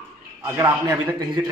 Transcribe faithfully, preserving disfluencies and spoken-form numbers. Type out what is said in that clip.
अगर आपने अभी तक कहीं से।